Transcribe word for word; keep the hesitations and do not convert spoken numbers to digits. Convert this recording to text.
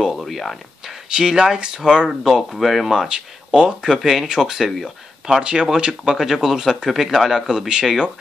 Olur yani. She likes her dog very much. O köpeğini çok seviyor. Parçaya bakacak, bakacak olursak köpekle alakalı bir şey yok.